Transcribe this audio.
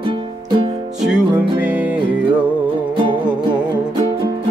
To a meal.